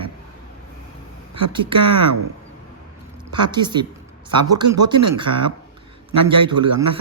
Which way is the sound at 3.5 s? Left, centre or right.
Centre.